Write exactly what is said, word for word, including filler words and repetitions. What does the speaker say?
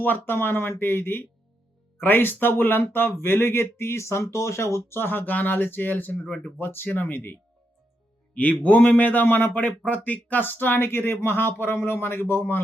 వర్తమానం అంటే ఇది. క్రైస్తవులంతా వెలుగెత్తి సంతోష ఉత్సాహ గానాలు చేయాల్సినటువంటి వచనం ఇది. ఈ భూమి మీద మన పడే ప్రతి కష్టానికి రేపు మహాపురంలో మనకి బహుమానం.